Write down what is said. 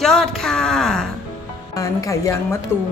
ยอดค่ะ ค่ะยางมะตูม